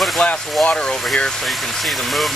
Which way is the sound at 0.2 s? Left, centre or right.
Centre.